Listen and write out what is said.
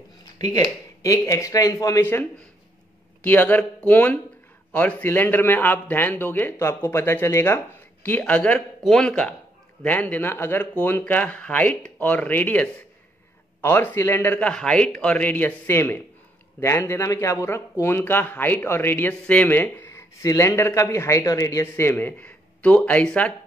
ठीक है, एक एक्स्ट्रा इंफॉर्मेशन कि अगर कोन और सिलेंडर में आप ध्यान दोगे तो आपको पता चलेगा कि अगर कोन का, ध्यान देना, अगर कोन का हाइट और रेडियस और सिलेंडर का हाइट और रेडियस सेम है, ध्यान देना मैं क्या बोल रहा हूँ, कोन का हाइट और रेडियस सेम है, सिलेंडर का भी हाइट और रेडियस सेम है, तो ऐसा